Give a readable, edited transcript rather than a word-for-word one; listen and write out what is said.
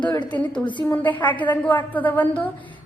ಇಡ್ತೀನಿ. ತುಳಸಿ ಮುಂದೆ ಹಾಕಿದಂಗೂ ಆಗ್ತದ ಒಂದು.